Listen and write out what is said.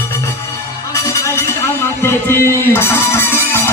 Amchai khlai di kaham tete.